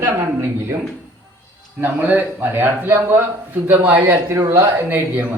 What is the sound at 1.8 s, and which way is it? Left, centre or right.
A man's voice, right.